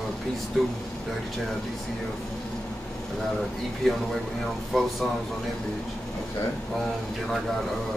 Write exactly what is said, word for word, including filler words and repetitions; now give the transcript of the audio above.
P Stu, Dirty Child, D C F. I got an E P on the way with him, four songs on that bitch. Okay. Um, then I got uh.